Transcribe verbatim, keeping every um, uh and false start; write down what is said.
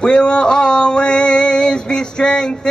We will always be strengthened.